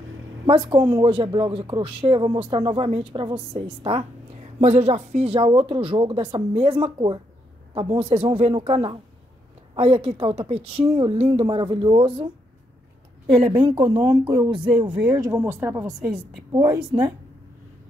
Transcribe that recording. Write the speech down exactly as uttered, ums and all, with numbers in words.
Mas como hoje é blog de crochê, eu vou mostrar novamente pra vocês, tá? Mas eu já fiz já outro jogo dessa mesma cor, tá bom? Vocês vão ver no canal. Aí aqui tá o tapetinho, lindo, maravilhoso. Ele é bem econômico, eu usei o verde, vou mostrar pra vocês depois, né?